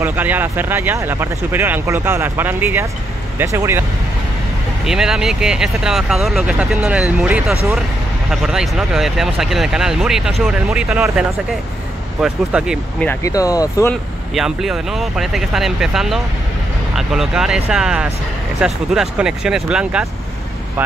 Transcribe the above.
Colocar ya la ferralla en la parte superior, han colocado las barandillas de seguridad. Y me da a mí que este trabajador lo que está haciendo en el murito sur, ¿os acordáis, no? Que lo decíamos aquí en el canal, murito sur, el murito norte, no sé qué. Pues justo aquí, mira, quito zoom y amplío de nuevo, parece que están empezando a colocar esas futuras conexiones blancas.